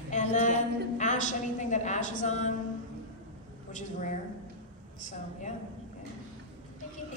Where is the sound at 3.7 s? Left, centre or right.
Left.